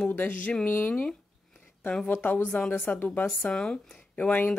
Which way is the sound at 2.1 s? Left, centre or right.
Left.